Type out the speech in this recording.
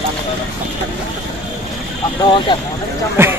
អត់ដងចាំចាំ។